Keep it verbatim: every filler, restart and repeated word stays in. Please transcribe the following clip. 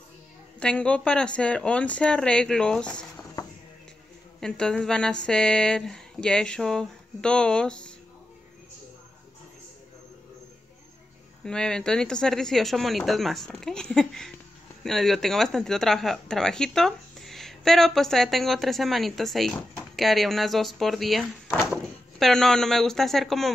Tengo para hacer once arreglos. Entonces van a ser, ya he hecho dos, nueve. Entonces necesito hacer dieciocho monitas más, ¿ok? Les digo, tengo bastantito trabaja, trabajito. Pero pues todavía tengo tres semanitas ahí que haría unas dos por día. Pero no, no me gusta hacer como